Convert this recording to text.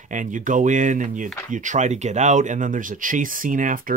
and you go in and you try to get out, and then there's a chase scene after.